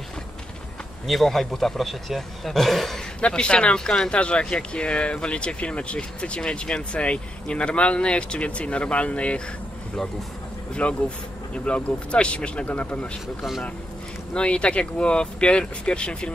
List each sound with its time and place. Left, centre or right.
1.0 s a man's voice: centre
3.2 s speech: left
10.7 s speech: left
13.4 s a man's voice: centre
14.3 s speech: left